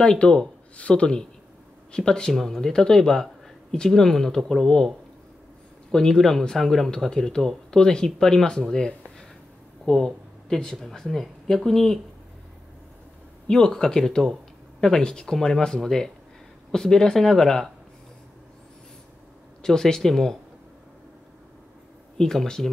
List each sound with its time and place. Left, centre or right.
0.0 s speech: centre
13.5 s speech: centre
19.6 s speech: centre
22.1 s speech: centre